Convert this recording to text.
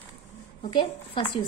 Okay, first you